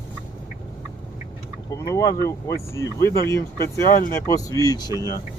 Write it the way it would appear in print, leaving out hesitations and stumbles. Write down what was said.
Уповноважив осіб, видав їм спеціальне посвідчення.